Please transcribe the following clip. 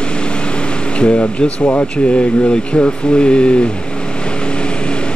Okay, I'm just watching really carefully.